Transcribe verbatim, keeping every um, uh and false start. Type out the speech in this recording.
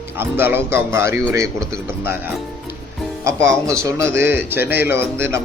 அந்த அளவுக்கு அவங்க அறிவுரையை கொடுத்துக்கிட்டு இருந்தாங்க. அப்போ அவங்க சொன்னது, சென்னையில் வந்து நம்ம.